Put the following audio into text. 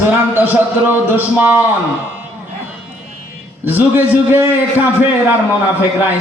চূড়ান্ত শত্রু, দুশমন। যুগে যুগে কাফের আর মুনাফিকরা।